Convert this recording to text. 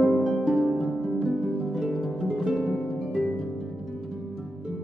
(no speech)